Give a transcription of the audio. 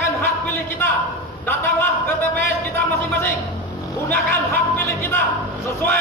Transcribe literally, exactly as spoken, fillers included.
Hak pilih kita. Datanglah ke T P S kita masing-masing. Gunakan hak pilih kita sesuai.